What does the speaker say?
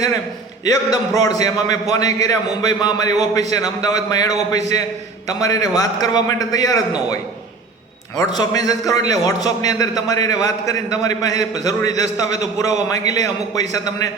છે ને એકદમ ફ્રોડ છે. એમાં મેં ફોન કર્યા, મુંબઈમાં અમારી ઓફિસ છે ને અમદાવાદમાં હેડ ઓફિસ છે, તમારે એને વાત કરવા માટે તૈયાર જ ન હોય. વોટ્સઅપ મેસેજ કરો એટલે વોટ્સઅપની અંદર તમારે એને વાત કરીને તમારી પાસે જરૂરી દસ્તાવેજો પુરાવા માંગી લે, અમુક પૈસા તમને.